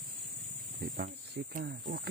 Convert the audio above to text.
Sikat. Oke.